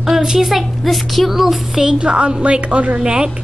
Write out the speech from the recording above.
She's like this cute little thing on her neck.